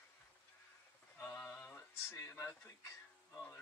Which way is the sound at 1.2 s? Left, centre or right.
Left.